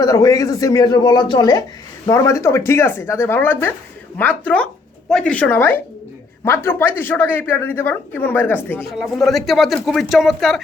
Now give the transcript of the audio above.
হয়ে গেছে, সেমি বলা চলে নর্মালি, তবে ঠিক আছে, যাদের ভালো লাগবে মাত্র 3500 না ভাই, মাত্র 3500 টাকা এই পেয়ারটা নিতে পারেন ইমন ভাইয়ের কাছ থেকে। মাশাআল্লাহ বন্ধুরা দেখতে পাচ্ছেন খুবই চমৎকার।